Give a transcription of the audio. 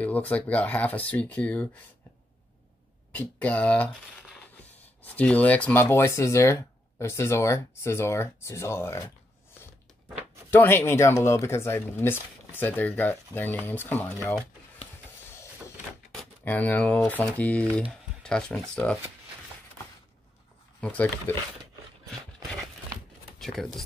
It looks like we got half a Suicune, Pika, Steelix, my boy Scizor, or Scizor. Don't hate me down below because I missaid their names. Come on, yo. And then a little funky attachment stuff. Looks like check out this.